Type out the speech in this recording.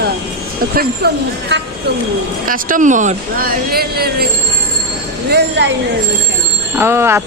তো খুব কাস্টমার। ও।